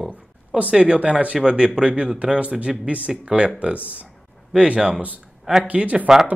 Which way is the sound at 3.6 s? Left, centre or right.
Right.